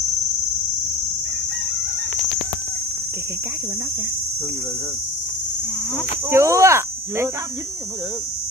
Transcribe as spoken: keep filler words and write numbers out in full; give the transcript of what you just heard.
Kìa kìa cá kìa bên đó kìa. Thương gì rồi thương. Chưa. Chưa táp dính rồi mới được.